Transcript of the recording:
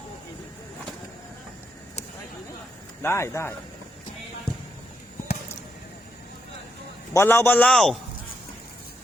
ได้ได้ บอลเราบอลเรา